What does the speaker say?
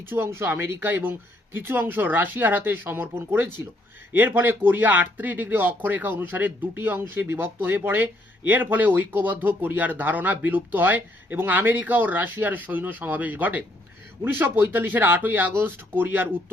কিছু অংশ আমেরিকা এবং কিছু অংশ রাশিয়ার হাতে সমর্পণ করেছিল। এর ফলে কোরিয়া 38 ডিগ্রি অক্ষরেখা অনুসারে দুটি অংশে বিভক্ত হয়ে পড়ে। এর ফলে ঐক্যবদ্ধ কোরিয়ার ধারণা বিলুপ্ত হয় এবং আমেরিকা ও রাশিয়ার সৈন্য সমাবেশ ঘটে। 1945-এর 8ই আগস্ট কোরিয়ার উত্তর